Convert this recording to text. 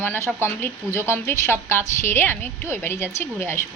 সব কমপ্লিট, পুজো কমপ্লিট, সব কাজ সেরে আমি একটু ওই বাড়ি যাচ্ছি, ঘুরে আসবো।